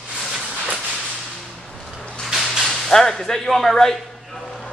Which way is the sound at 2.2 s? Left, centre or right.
Centre.